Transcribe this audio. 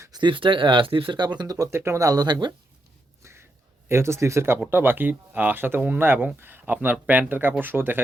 স্লিভসের কাপড় কিন্তু প্রত্যেকটার মধ্যে আলাদা থাকবে। এই হচ্ছে স্লিভসের কাপড়টা, বাকি সাথে ওড়না এবং আপনার প্যান্টের কাপড় সহ দেখা।